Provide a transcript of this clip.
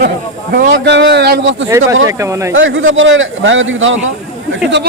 এই পাশে একটা মনে হয়। এই সুতা পরে ভাই, ওদিকে ধরো তো, সুতা।